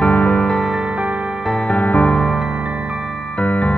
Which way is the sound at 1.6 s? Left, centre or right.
Left.